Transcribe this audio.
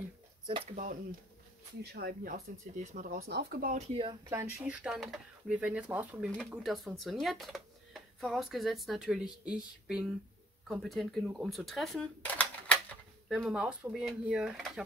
Selbstgebauten Zielscheiben hier aus den CDs mal draußen aufgebaut. Hier, kleinen Schießstand. Und wir werden jetzt mal ausprobieren, wie gut das funktioniert. Vorausgesetzt natürlich, ich bin kompetent genug, um zu treffen. Werden wir mal ausprobieren hier. Ich habe